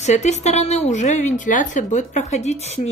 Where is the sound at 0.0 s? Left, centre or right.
Left.